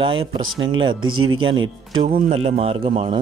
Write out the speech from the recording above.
പ്രശ്നങ്ങളെ അതിജീവിക്കാൻ ഏറ്റവും നല്ല മാർഗമാണ്.